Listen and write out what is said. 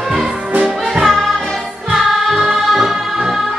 Without a smile.